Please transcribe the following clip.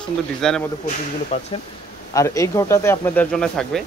সুন্দর ডিজাইনের মধ্যে ফোর পিসগুলো পাচ্ছেন। আর এই ঘরটাতে আপনাদের জন্য থাকবে।